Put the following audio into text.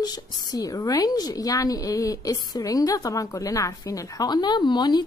Syringe يعني إيه؟ السرنجة، طبعا كلنا عارفين الحقنة.